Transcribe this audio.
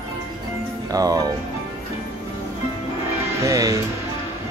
Oh. Okay.